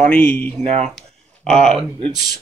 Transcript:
Bonnie now. It's